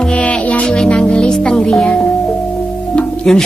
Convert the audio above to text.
Yayu Endang Geulis teng griya.